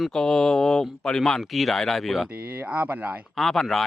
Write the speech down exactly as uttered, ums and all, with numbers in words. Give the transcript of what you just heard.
ก็ปริมาณกี่ไร่ได้พี่วะ ที่ห้าพันไร่ ห้าพันไร่。